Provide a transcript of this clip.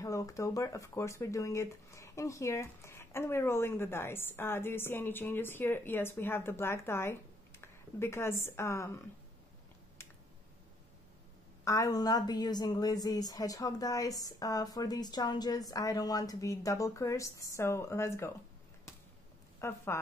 Hello October. Of course, we're doing it in here and we're rolling the dice. Do you see any changes here? Yes, we have the black die because I will not be using Lizi's hedgehog dice for these challenges. I don't want to be double cursed, so let's go. A 5.